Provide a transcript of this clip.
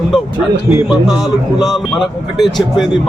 ఉండవు. అన్ని మతాలు కులాలు మనకు ఒకటే చెప్పేది.